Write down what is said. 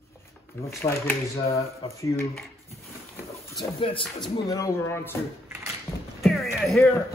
It looks like there's a few tidbits. Let's move it over onto area here.